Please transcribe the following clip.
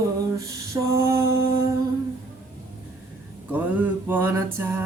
কল্পনা।